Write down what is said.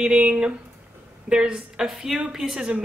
There's a few pieces of